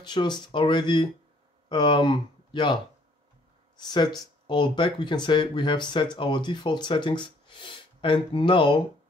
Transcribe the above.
Just already set all back. We can say we have set our default settings, and now